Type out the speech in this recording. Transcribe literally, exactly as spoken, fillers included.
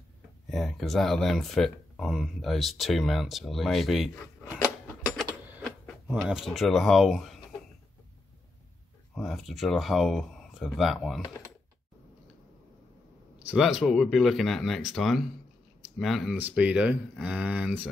Yeah, 'cause that'll then fit on those two mounts at least. Maybe might have to drill a hole. Might have to drill a hole for that one. So that's what we'll be looking at next time, mounting the speedo and